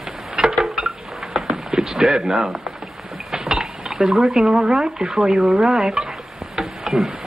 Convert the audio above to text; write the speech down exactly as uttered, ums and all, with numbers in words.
It's dead now. It was working all right before you arrived. Hmm.